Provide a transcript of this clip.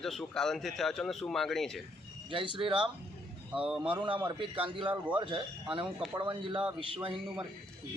તો શું કારણથી થયા છો અને શું માગણી છે? જય શ્રી રામ. મારું નામ અર્પિત કાંતિલાલ ગોર છે અને હું કપડવંજ જિલ્લા વિશ્વ હિન્દુ.